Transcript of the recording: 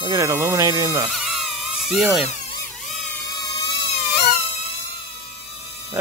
Look at it illuminating the ceiling.